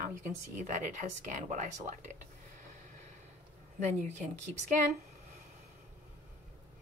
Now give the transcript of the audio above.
Now you can see that it has scanned what I selected. Then you can keep scan.